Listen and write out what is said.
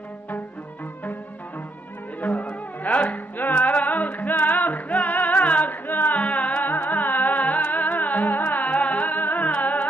أخ أخ أخ أخ.